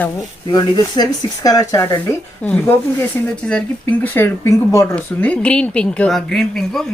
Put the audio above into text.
ఇదిగోండి, ఇది వచ్చేసరికి 6 కలర్ చార్ట్ అండి. మీకు ఓపెన్ చేసింది వచ్చేసరికి pink shade, pink border వస్తుంది. Green pink. Green pink.